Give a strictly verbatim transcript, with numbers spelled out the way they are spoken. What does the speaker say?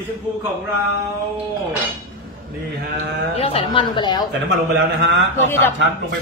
ชมพูของเรา นี่ฮะ นี่เราใส่น้ำมันลงไปแล้ว ใส่น้ำมันลงไปแล้วนะฮะ เพื่อที่จะ เอาสามชั้นลงไป